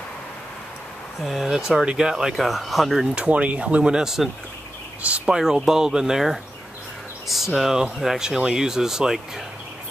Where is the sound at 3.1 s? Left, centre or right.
Right; by 6.4 s centre.